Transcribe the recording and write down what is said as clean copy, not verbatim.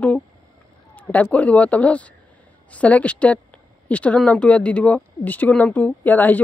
Type কৰি দিব। তাৰপিছত ছেলেক্ট ষ্টেট, ষ্টেটৰ নামটো ইয়াত দি দিব, ডিষ্ট্ৰিক্টৰ নামটো ইয়াত আহি যাব।